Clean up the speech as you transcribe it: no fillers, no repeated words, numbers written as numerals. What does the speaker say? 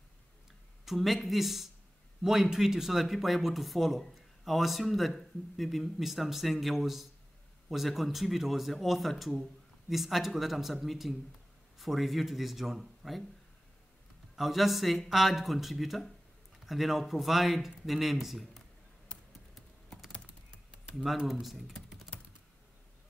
To make this more intuitive so that people are able to follow, I'll assume that maybe Mr. Msenge was a contributor, was the author to this article that I'm submitting for review to this journal, right? I'll just say add contributor, and then I'll provide the names here. Emmanuel Msenge.